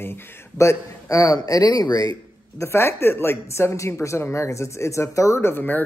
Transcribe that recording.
But at any rate, the fact that like 17% of Americans, it's a third of Americans.